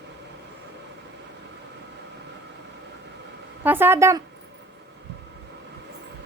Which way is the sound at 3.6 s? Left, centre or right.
Centre.